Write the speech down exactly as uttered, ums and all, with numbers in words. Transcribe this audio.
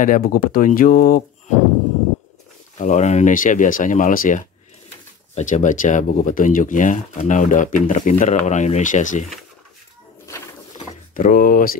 Ada buku petunjuk. Kalau orang Indonesia biasanya males ya baca-baca buku petunjuknya, karena udah pinter-pinter orang Indonesia sih. Terus.